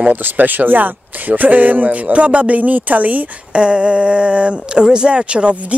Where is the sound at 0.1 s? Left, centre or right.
Right.